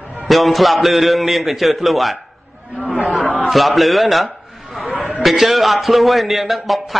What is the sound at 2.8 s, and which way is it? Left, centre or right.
Chatter, right.